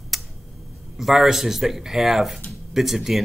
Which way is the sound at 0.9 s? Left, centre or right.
Centre.